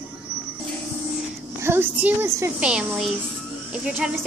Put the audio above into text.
Post 2 is for families. If you're trying to